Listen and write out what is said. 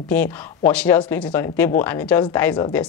Bin, or she just leaves it on the table and it just dies off there.